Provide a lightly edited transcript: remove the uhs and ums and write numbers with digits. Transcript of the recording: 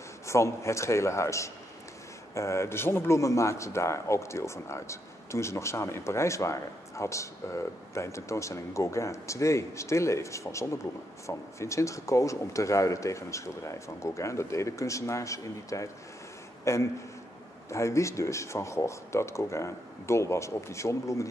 Van het Gele Huis. De zonnebloemen maakten daar ook deel van uit. Toen ze nog samen in Parijs waren, had bij een tentoonstelling Gauguin twee stillevens van zonnebloemen van Vincent gekozen om te ruilen tegen een schilderij van Gauguin. Dat deden kunstenaars in die tijd. En hij wist dus van Gogh dat Gauguin dol was op die zonnebloemen.